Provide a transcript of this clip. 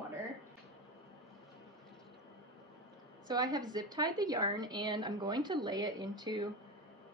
Water. So I have zip tied the yarn and I'm going to lay it into